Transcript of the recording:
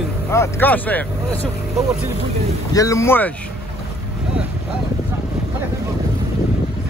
تكاسير. شوف دور تليفون ديال المواج.